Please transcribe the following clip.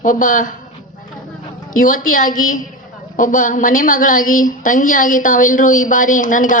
ಒಬ್ಬ ಯುವತಿಯಾಗಿ, ಒಬ್ಬ ಮನೆ ಮಗಳಾಗಿ, ತಂಗಿಯಾಗಿ ತಾವೆಲ್ಲರೂ ಈ ಬಾರಿ ನನಗೆ.